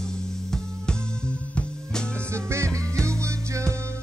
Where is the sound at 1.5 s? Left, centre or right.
Centre.